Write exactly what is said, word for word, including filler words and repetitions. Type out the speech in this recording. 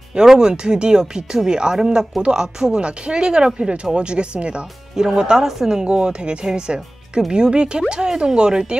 여러분, 드디어 비투비 아름답고도 아프구나 캘리그라피를 적어주겠습니다. 이런 거 따라 쓰는 거 되게 재밌어요. 그 뮤비 캡처해둔 거를 띄워.